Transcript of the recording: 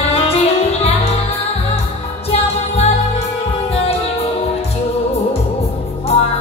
Chiếc lá trong ngất ngây vũ trụ.